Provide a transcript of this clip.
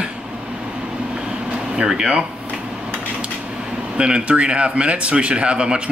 Here we go. Then in 3.5 minutes, we should have a much